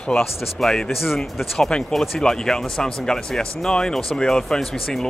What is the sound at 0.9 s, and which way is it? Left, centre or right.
Speech, centre.